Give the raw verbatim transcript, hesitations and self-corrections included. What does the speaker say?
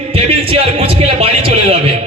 Table chair গুছকেলে বাড়ি চলে যাবে।